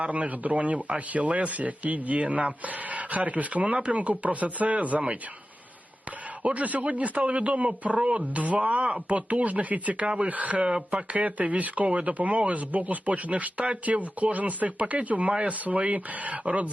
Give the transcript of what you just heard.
Ударних дронів «Ахіллес», який діє на Харківському напрямку. Про все це за мить. Отже, сьогодні стало відомо про два потужних і цікавих пакети військової допомоги з боку Сполучених Штатів. Кожен з цих пакетів має свої.